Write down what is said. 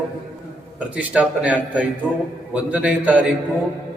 ಪ್ರತಿಷ್ಠಾಪನೆ ಆಗ್ತಾ ಇದ್ದು, 1ನೇ ತಾರೀಕು.